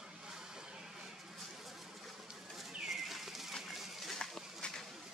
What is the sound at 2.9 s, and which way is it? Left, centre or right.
Bird, centre.